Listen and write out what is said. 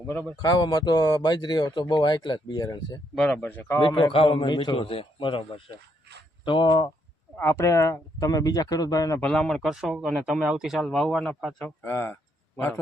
બરોબર. ખાવામાં તો બાજરી તો બહુ હાઈ ક્લાસ બિયારણ છે. બરાબર છે. ખાવામાં મીઠું, ખાવામાં મીઠું છે. બરોબર છે. તો આપણે તમે બીજા ખેડૂત ભાઈઓને ભલામણ કરશો અને તમે આવતી સાલ વાવવાના પાછો? હા. બરાબર.